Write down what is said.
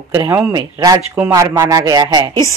ग्रहों में राजकुमार माना गया है। इस